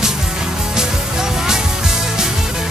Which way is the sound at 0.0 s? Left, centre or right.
Centre.